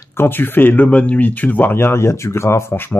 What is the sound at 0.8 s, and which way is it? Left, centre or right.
Speech, centre.